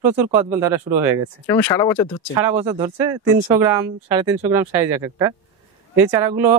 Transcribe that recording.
প্রচুর কদবেল ধরা শুরু হয়ে গেছে। এবং সারা বছর ধরছে? সারা বছর ধরছে। 300 গ্রাম, 350 গ্রাম সাইজ এক একটা। এই চারাগুলো।